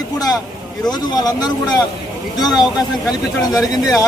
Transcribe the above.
కూడా ఈరోజు వాళ్ళందరూ కూడా ఉద్యోగ అవకాశం కల్పించడం జరిగింది.